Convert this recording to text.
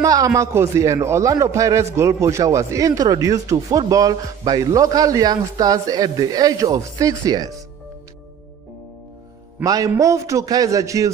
Amakhosi and Orlando Pirates goal poacher was introduced to football by local youngsters at the age of 6 years. My move to Kaizer Chiefs